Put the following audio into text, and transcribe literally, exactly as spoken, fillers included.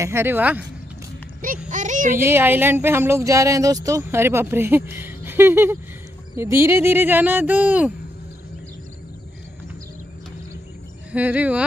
अरे वाह, तो ये आइलैंड पे हम लोग जा रहे हैं दोस्तों। अरे बाप रे, धीरे धीरे जाना तू। अरे वाह।